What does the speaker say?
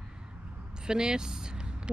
Finesse.